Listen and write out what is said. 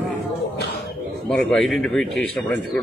మనకు ఐడెంటిఫై చేసినప్పటి నుంచి కూడా.